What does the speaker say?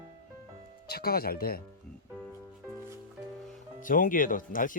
착화가 잘 돼. 저온기에도 날씨.